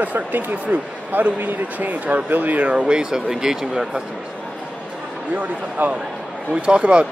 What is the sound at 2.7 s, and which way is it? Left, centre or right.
Speech, centre.